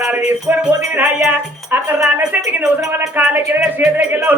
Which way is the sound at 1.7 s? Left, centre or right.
Right.